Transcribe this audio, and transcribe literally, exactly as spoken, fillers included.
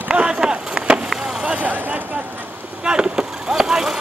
Kaç! Kaç! Kaç! Kaç! Kaç!